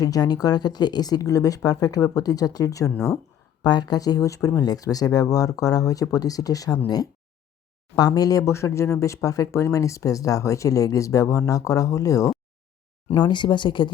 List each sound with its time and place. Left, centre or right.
0.0 s speech: left
3.6 s speech: left
4.4 s speech: left
8.4 s speech: left
13.1 s speech: left